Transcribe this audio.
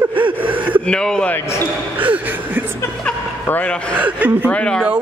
No legs. Right arm. Right arm. No.